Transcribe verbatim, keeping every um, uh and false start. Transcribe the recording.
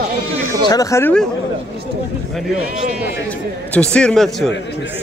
شحال خالوي؟ تسير ما تسور.